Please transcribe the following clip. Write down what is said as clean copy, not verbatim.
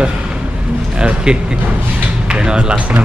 ඕකේ. වෙනවා ලස්සන.